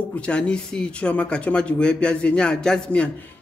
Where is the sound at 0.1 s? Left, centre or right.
Centre.